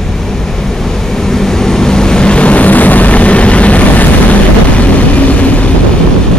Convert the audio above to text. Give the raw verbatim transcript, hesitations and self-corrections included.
(no speech)